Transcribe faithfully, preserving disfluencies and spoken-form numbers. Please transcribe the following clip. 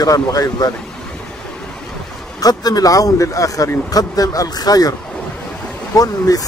وغير ذلك. قدم العون للآخرين، قدم الخير، كن.